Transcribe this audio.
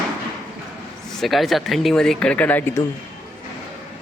सकाळच्या थंडीमध्ये कडकडाटीतून.